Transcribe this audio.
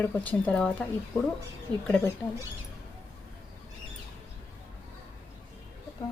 ఇక్కడికి వచ్చిన తర్వాత ఇప్పుడు ఇక్కడ పెట్టాలి.